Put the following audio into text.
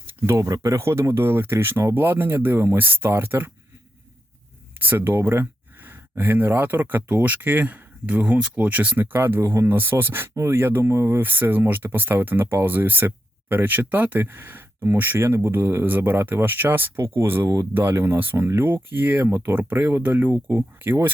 Добре, переходимо до електричного обладнання, дивимось стартер. Це добре. Генератор, катушки, двигун склоочисника, двигун насос. Ну, я думаю, ви все зможете поставити на паузу і все перечитати, тому що я не буду забирати ваш час. По кузову далі у нас вон люк є, мотор привода люку. І ось.